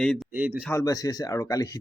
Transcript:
এইটো চাউল বাচি আছে আৰু কালি।